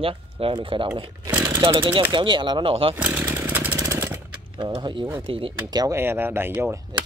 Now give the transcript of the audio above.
Nhá. Rồi mình khởi động này. Trợ lực anh em kéo nhẹ là nó nổ thôi. Rồi, nó hơi yếu một tí đi, mình kéo cái e ra đẩy vô này.